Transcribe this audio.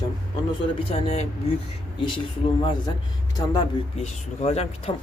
Ondan sonra bir tane büyük yeşil suluğum var zaten. Bir tane daha büyük bir yeşil suluk alacağım ki tam.